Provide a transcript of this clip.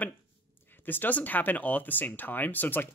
This doesn't happen all at the same time, so it's like